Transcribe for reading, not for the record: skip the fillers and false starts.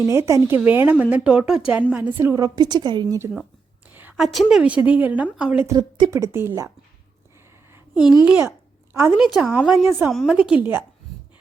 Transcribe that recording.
തനിക്ക് വേണമെന്ന് ടോട്ടോ ചാൻ മനസ്സിൽ ഉറപ്പിച്ചു കഴിഞ്ഞിരുന്നു. അച്ഛന്റെ വിശദീകരണം അവളെ തൃപ്തിപ്പെടുത്തിയില്ല. ഇല്ല, അതിനെ ചാവാൻ ഞാൻ സമ്മതിക്കില്ല.